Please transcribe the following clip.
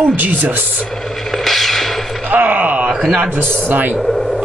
Oh, Jesus! Ah, I cannot just like.